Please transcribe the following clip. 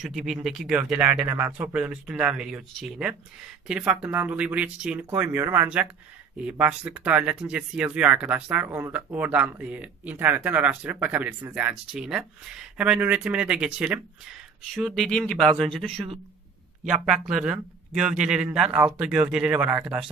Şu dibindeki gövdelerden hemen toprağın üstünden veriyor çiçeğini. Telif hakkından dolayı buraya çiçeğini koymuyorum ancak başlıkta Latincesi yazıyor arkadaşlar. Onu da oradan internetten araştırıp bakabilirsiniz yani çiçeğini. Hemen üretimine de geçelim. Şu dediğim gibi az önce de şu yaprakların gövdelerinden altta gövdeleri var arkadaşlar.